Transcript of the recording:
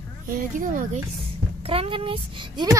Ya gitu loh guys. Keren kan guys? Jadi.